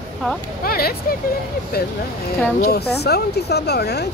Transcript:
Ó. Parece que é creme de pé, né? É creme de pé. Loção desodorante.